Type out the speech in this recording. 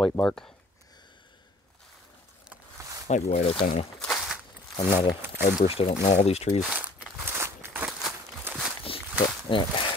Whitebark. Might be white oak, I don't know. I'm not an arborist, I don't know all these trees. But yeah.